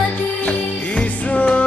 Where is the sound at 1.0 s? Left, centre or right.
Left.